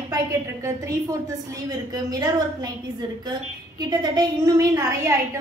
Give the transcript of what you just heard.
Packet இருக்கு, 3/4 sleeve இருக்கு, mirror work nighties இருக்கு. கிட்டத்தட்ட இன்னுமே நிறைய ஐட்டம்.